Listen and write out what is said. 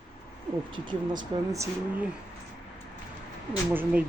Оптики в нас, певне, цілої. Ну, може,